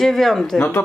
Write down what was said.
No to